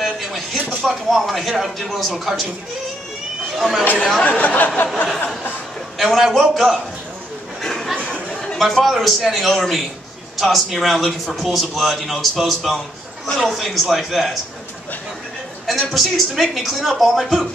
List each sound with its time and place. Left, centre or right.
0.0 s a sound: centre
0.8 s speech: centre
3.5 s speech: centre
4.2 s speech: left
5.9 s speech: centre
7.6 s a sound: centre
8.1 s chatter: centre
8.5 s speech: centre
15.6 s speech: centre